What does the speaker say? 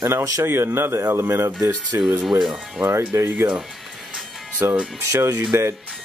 And I'll show you another element of this too as well. Alright, there you go. So it shows you that.